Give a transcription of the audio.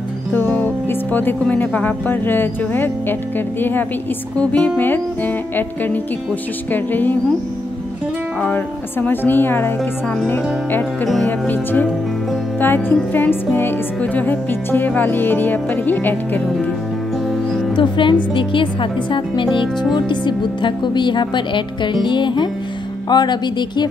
तो इस पौधे को मैंने वहाँ पर जो है ऐड कर दिया है। अभी इसको भी मैं ऐड करने की कोशिश कर रही हूँ और समझ नहीं आ रहा है कि सामने ऐड करूँ या पीछे। तो I think friends मैं इसको जो है पीछे वाली एरिया पर ही ऐड करूँगी। तो फ्रेंड्स देखिए, साथ ही साथ मैंने एक छोटी सी बुद्धा को भी यहाँ पर ऐड कर लिए हैं। और अभी देखिए।